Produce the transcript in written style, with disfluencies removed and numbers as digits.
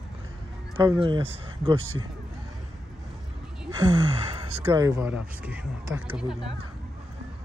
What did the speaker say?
Pełno jest gości z krajów arabskich. No, tak to wygląda.